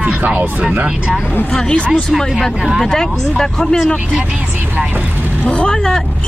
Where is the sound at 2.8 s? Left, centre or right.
Centre.